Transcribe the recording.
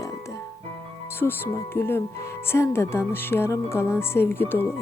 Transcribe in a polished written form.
Gəldi. Susma gülüm, sən də danış yarım qalan sevgi dolu.